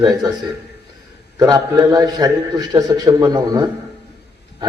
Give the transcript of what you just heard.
जायचं असेल तर आपल्याला शारीरिकदृष्ट्या सक्षम बनवणं.